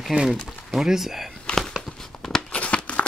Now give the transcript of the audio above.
I can't even, what is that?